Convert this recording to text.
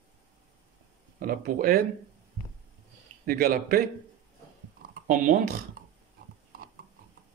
Voilà, pour n égale à P, on montre.